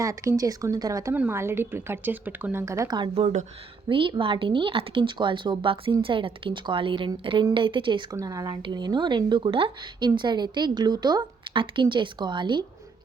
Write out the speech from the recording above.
అతికించేసుకున్న తర్వాత మనం already cut చేసి పెట్టుకున్నాం కదా కార్డ్బోర్డ్వి, వాటిని అతికించుకోవాలి. Soap box inside అతికించుకోవాలి. రెండు అయితే చేసుకున్నాను అలాంటివి నేను. రెండు కూడా ఇన్సైడ్ అయితే గ్లూతో అతికించేసుకోవాలి.